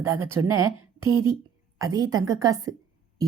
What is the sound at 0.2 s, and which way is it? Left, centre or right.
Speech, right.